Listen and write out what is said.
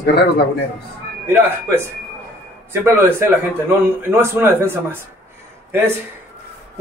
Guerreros Laguneros. Mira, pues, siempre lo decía la gente, no es una defensa más. Es